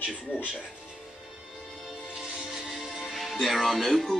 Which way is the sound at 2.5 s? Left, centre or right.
Centre.